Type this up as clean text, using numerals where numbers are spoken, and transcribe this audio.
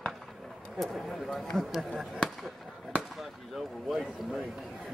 Looks like he's overweight to me.